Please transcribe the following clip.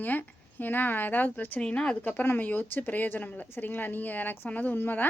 ஏன்னா ஏதாவது பிரச்சனைனா அதுக்கப்புறம் நம்ம யோசிச்சு பிரயோஜனம் இல்லை, சரிங்களா? நீங்கள் எனக்கு சொன்னது உண்மைதான்.